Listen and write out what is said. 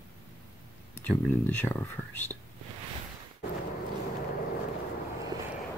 Jumping in the shower first.